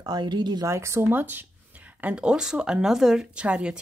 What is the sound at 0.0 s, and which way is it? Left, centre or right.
Speech, right.